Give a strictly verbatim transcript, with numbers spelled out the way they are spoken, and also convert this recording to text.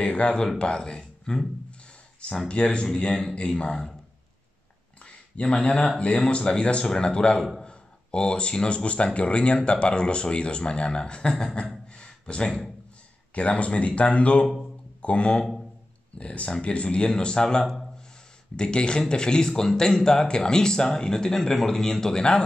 Pegado el Padre. ¿Mm? San Pierre Julien Eymard. Ya mañana leemos La vida sobrenatural, o si no os gustan que os riñan, taparos los oídos mañana. Pues venga, quedamos meditando cómo eh, San Pierre Julien nos habla de que hay gente feliz, contenta, que va a misa y no tienen remordimiento de nada.